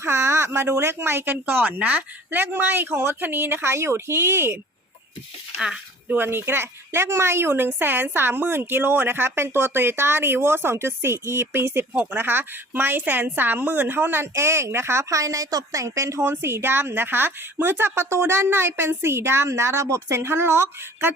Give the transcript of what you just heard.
ค้ามาดูเลขไมล์กันก่อนนะ เลขไมล์ของรถคันนี้นะคะอยู่ที่ อ่ะดูอันนี้ก็ได้ เลขไมล์อยู่ 130,000 กิโลนะคะ เป็นตัว Toyota Revo 2.4e ปี 16 นะคะ ไมล์130,000เท่านั้นเองนะคะ ภายในตกแต่งเป็นโทนสีดำนะคะ มือจับประตูด้านในเป็นสีดำนะ ระบบเซ็นทรัลล็อกกระ